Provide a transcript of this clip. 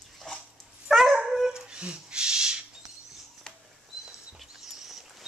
Shh.